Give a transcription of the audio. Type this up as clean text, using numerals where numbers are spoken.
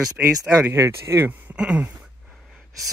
Spaced out here too.